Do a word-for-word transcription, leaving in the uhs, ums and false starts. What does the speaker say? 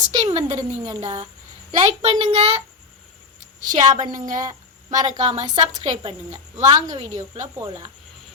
First time வந்திருந்தீங்கண்டா like பண்ணுங்க, share பண்ணுங்க, மறக்காம சப்ஸ்கிரைப் பண்ணுங்க. வாங்க வீடியோக்குள்ள போகலாம்.